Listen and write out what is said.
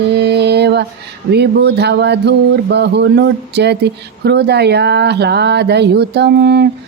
విబుధవధూర్బహునృత్యతి హృదయాహ్లాదయుతం.